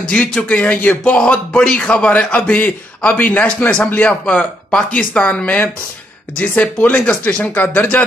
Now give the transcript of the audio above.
जीत चुके हैं। ये बहुत बड़ी खबर है। अभी अभी national assembly of Pakistan में जिसे पोलिंग स्टेशन का दर्जा।